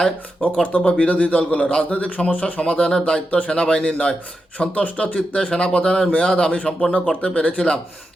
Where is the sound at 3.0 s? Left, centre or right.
Left.